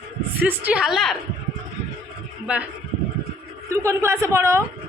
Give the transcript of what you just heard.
সৃষ্টি হালদার, বাহ, তুমি কোন ক্লাসে পড়ো?